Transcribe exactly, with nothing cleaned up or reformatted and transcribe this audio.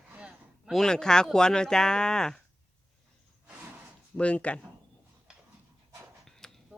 มุงหลังคาครัวเนาะจ้า เบิ่งกัน